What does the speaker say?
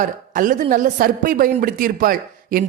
அல்லது நல்ல சர்ப்பை பயன்படுத்தியிருப்பாள் என்று.